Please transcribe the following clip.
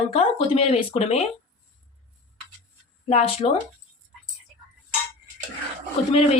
ఇంకా కొత్తిమీర వేసుకోవడమే. లాస్ట్లో కొత్తిమీర.